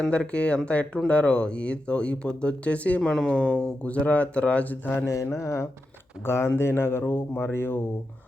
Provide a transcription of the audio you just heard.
అందరికీ అంతా ఎట్లుండారో. ఈ పొద్దు వచ్చేసి మనము గుజరాత్ రాజధాని అయిన గాంధీనగరు మరియు.